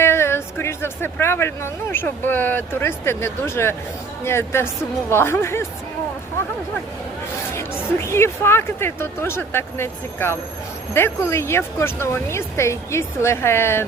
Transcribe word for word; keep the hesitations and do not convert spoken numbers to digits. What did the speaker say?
Скоріш за все, правильно, ну, щоб е, туристи не дуже е, те сумували. сумували. Сухі факти, то теж так не цікаво. Деколи є в кожному міста якісь легенди.